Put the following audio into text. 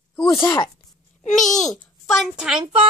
Who was that? Me! Fun time.